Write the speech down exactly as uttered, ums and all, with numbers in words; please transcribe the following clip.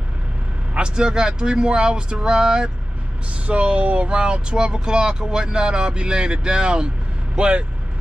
I still got three more hours to ride, so around twelve o'clock or whatnot, I'll be laying it down. But